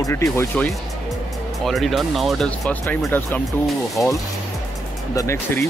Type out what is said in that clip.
OTT Hoichoi already done. Now it is first time it has come to halls. The next series.